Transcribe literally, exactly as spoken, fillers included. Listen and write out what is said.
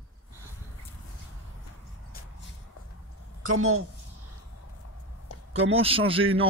Comment, comment changer une